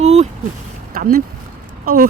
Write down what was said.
ยกำนึง โอ้